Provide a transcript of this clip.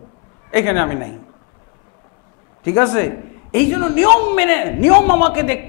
এখানে আমি নাই, ঠিক আছে? এই জন্য নিয়ম মেনে, নিয়ম আমাকে দেখতে।